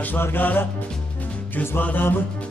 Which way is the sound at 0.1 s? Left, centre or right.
Left.